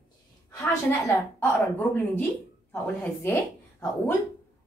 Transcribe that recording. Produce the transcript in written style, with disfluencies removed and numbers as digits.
عشان اقرا ال problem دي هقولها إزاي؟ هقول.